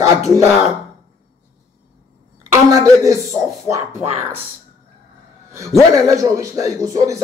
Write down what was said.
Kaduna. And na dem dey suffer pass. When election reach now, you go see all these.